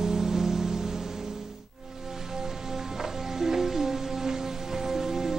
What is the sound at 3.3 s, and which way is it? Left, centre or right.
Music, centre.